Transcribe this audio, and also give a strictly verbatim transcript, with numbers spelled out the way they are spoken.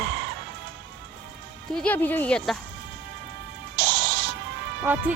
드디어 비중 이겼다. 와, 드.